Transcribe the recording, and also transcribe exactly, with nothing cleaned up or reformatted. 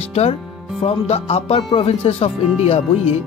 From the Upper Provinces of India বইয়ে।